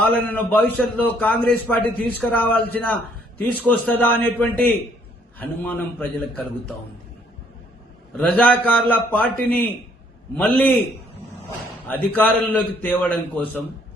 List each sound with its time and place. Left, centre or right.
0.0 s a man's voice: centre
8.1 s a man's voice: centre
10.3 s a man's voice: centre
11.9 s a man's voice: centre